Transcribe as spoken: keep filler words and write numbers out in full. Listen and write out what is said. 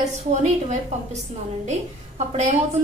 Plus ఫోర్ని ఇటువైపు పంపిస్తున్నానండి. అప్పుడు ఏమవుతుంది?